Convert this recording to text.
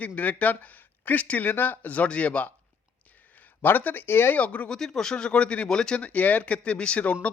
Director Kristalina Georgieva. ভারতের AI অগ্রগতির প্রশংসা করে তিনি বলেছেন, এআই এর ক্ষেত্রে বিশ্বের অন্যতম।